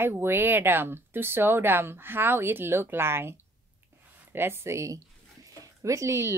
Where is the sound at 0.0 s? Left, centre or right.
Right.